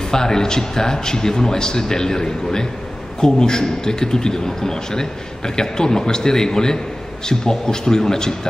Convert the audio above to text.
Fare le città ci devono essere delle regole conosciute che tutti devono conoscere, perché attorno a queste regole si può costruire una città.